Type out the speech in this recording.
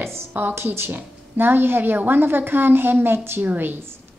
Or keychain. Now you have your one-of-a-kind handmade jewelry.